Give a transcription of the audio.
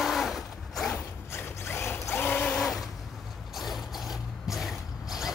(no speech)